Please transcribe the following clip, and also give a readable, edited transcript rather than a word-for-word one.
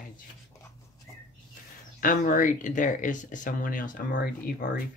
I'm worried there is someone else. I'm worried you've already